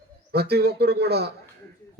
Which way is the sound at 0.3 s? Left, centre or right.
Right.